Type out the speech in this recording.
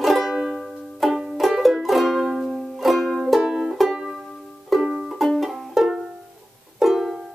(no speech)